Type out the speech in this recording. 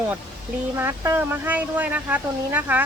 ด remaster มาให้ด้วยนะคะ ตัวนี้นะคะ